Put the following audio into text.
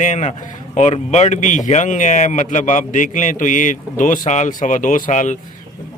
हैं ना, और बर्ड भी यंग है, मतलब आप देख लें तो ये 2 साल 2.25 साल।